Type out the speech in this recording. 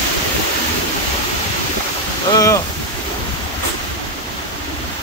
Ugh.